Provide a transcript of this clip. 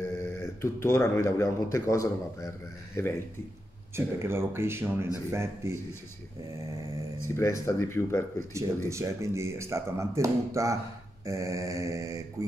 Tuttora noi lavoriamo a Montecosaro, ma per eventi. Sì, perché la location in effetti si presta di più per quel tipo di... Cioè, quindi è stata mantenuta, quindi.